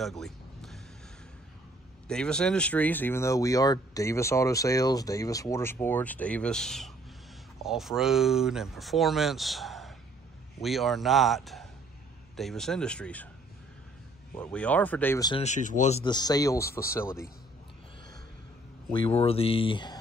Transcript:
Ugly. Davis Industries, even though we are Davis Auto Sales, Davis Watersports, Davis Off-Road and Performance, we are not Davis Industries. What we are for Davis Industries was the sales facility. We were the